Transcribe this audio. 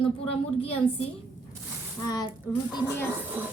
পুরা মুরগি আনছি আর রুটি নিয়ে আসছি।